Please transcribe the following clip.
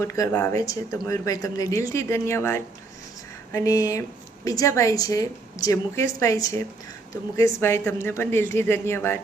કરવા આવે છે, તો મયુરભાઈ, તમને દિલથી ધન્યવાદ. અને બીજા ભાઈ છે જે મુકેશભાઈ છે, તો મુકેશભાઈ, તમને પણ દિલથી ધન્યવાદ.